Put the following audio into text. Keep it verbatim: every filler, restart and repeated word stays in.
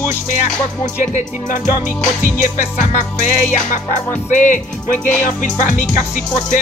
Bouch, men akòz Bondye te di m nan dòmi, kontinye fè sa m ap fè, ya m ap avanse. Mwen gen anpil fanmi k ap sipòte.